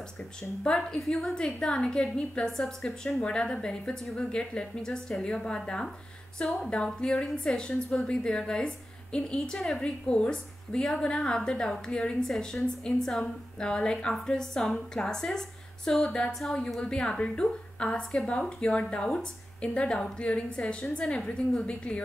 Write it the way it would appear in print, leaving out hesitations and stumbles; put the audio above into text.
Subscription. But if you will take the Unacademy Plus subscription, what are the benefits you will get? Let me just tell you about that. So doubt clearing sessions will be there, guys. In each and every course, we are gonna have the doubt clearing sessions in some like after some classes. So that's how you will be able to ask about your doubts in the doubt clearing sessions, and everything will be clear.